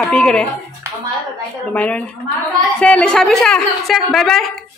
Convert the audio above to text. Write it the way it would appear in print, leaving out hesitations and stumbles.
ꯍꯥꯞꯄꯤꯈꯔꯦ꯫ ꯑꯗꯨꯃꯥꯏꯅ ꯑꯣꯏꯅ꯫ ꯁꯦ, ꯂꯩꯁꯥꯕꯤ ꯁꯥ, ꯁꯦ, ꯕꯥꯏ ꯕꯥꯏ꯫